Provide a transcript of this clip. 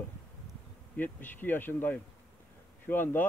72 yaşındayım. Şu anda.